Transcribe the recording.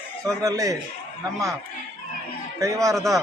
So ಅದರಲ್ಲಿ ನಮ್ಮ ಕೈವಾರದ.